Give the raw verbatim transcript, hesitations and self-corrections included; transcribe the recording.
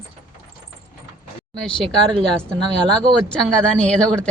మేము షికారులు చేస్తున్నాం. ఎలాగో వచ్చాం కదా అని ఏదో ఒకటి.